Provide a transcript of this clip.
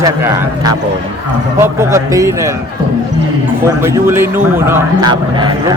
ชาการ ครับผม เพราะปกติเนี่ย คงไปอยู่เรนูเนาะ ครับ ลง